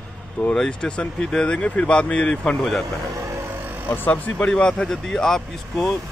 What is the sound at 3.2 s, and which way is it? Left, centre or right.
Vehicle, right.